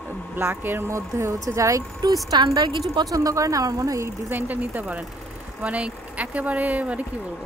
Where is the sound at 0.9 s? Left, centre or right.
Right.